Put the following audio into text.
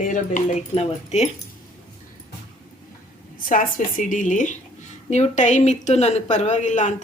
ಇರೋ ಬೆಲ್ಲೈಕ್ನ ಒತ್ತಿ. ಸಾಸಿವೆ ಸಿಡಿಲಿ. ನೀವು ಟೈಮ್ ಇತ್ತು ನನಗೆ ಪರವಾಗಿಲ್ಲ ಅಂತ.